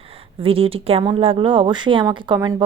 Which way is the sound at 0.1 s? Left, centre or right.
Right.